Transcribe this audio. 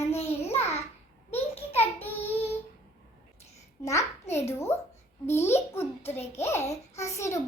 ಮನೆಯೆಲ್ಲ ಬೆಂಕಿ ಕಡ್ಡಿ. ನಾಲ್ಕನೇದು ಬಿಳಿ ಕುದುರೆಗೆ ಹಸಿರು.